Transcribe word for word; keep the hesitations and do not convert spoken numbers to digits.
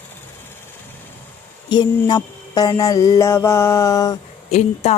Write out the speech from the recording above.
என்னப்பனல்லவா என்.